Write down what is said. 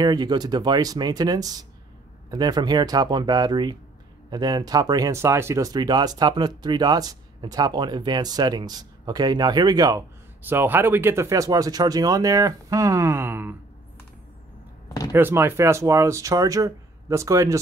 Here you go to device maintenance, and then from here tap on battery, and then top right hand side, see those three dots, tap on the three dots and tap on advanced settings. Okay, now here we go. So how do we get the fast wireless charging on there? Here's my fast wireless charger. Let's go ahead and just